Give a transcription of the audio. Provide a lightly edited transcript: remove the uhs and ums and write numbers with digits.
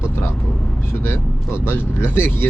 Потрапив сюди. От, бачите, для них є.